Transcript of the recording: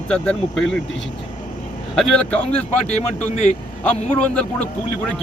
పెంచద్దని 30 ఏళ్ళు నిర్దేశించింది. అది వేళ కాంగ్రెస్ పార్టీ ఏమంటుంది, ఆ 300 కూడా కూలి కూడా.